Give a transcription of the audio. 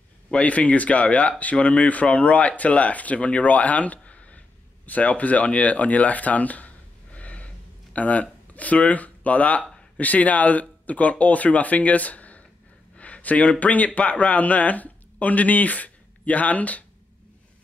Where your fingers go, yeah? So you want to move from right to left on your right hand. Say opposite on your left hand. And then through, like that. You see now they've gone all through my fingers. So you want to bring it back round then, underneath your hand.